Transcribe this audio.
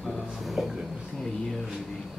I think a year already.